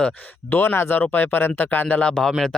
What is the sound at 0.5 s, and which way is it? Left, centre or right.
Speech, left.